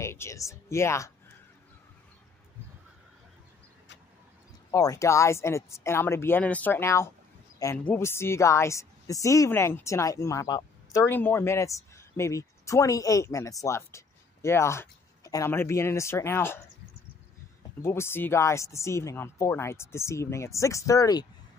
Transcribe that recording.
Pages. Yeah. Alright, guys, and I'm gonna be ending this right now, and we will see you guys this evening, tonight, in my about 30 more minutes, maybe 28 minutes left. Yeah, and I'm gonna be ending this right now. And we will see you guys this evening on Fortnite this evening at 6:30.